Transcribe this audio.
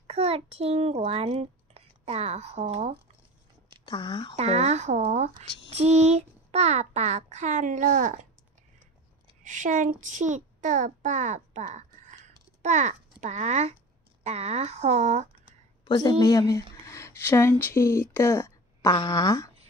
客厅玩打火打火机，爸爸看了，生气的爸爸，爸爸打火不是，没有没有，生气的把。